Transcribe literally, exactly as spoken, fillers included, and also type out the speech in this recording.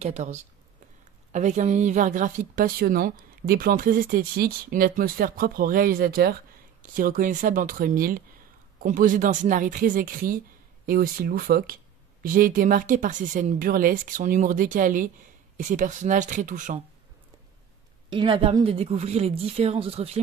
quatorze. Avec un univers graphique passionnant, des plans très esthétiques, une atmosphère propre au réalisateur, qui est reconnaissable entre mille, composé d'un scénario très écrit et aussi loufoque, j'ai été marquée par ses scènes burlesques, son humour décalé et ses personnages très touchants. Il m'a permis de découvrir les différents autres films.